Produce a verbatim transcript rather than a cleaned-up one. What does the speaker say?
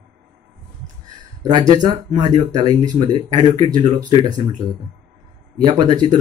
राज्याचा महाधिवक्त्याला इंग्लिशमध्ये advocate general of state असे म्हटलं जातं. या पदाची तर.